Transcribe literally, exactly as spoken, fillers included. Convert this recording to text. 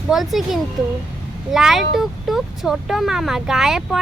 বলছি কিন্তু, লাল টুকটুক ছোট মামা গায়ে।